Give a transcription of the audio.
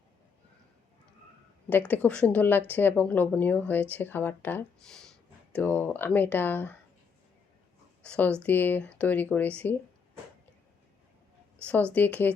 দেখতে খুব সুন্দর লাগছে এবং লোভনীয় হয়েছে খাবারটা। তো আমি এটা সস দিয়ে তৈরি করেছি, সস দিয়ে খেয়ে।